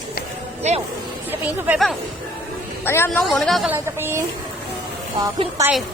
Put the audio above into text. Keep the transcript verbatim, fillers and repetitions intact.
เร็วที่จะปีนขึ้นไปบ้าง ตอนนี้ครับน้องหมนก็กำลังจะปีนเอ่อขึ้นไป